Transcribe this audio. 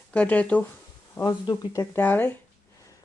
Gadżetów, ozdób i tak dalej.